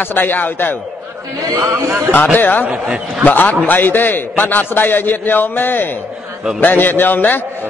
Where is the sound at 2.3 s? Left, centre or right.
Left.